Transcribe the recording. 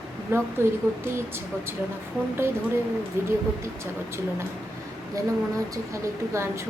Blog তৈরি করতেই ইচ্ছা করছিল না, ফোনটাই ধরে ভিডিও করতে ইচ্ছা করছিল না, যেন মনে হচ্ছে খালি একটু গান।